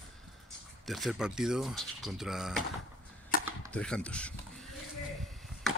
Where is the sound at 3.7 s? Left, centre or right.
Centre.